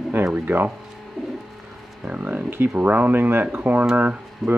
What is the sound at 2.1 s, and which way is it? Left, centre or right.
Speech, right.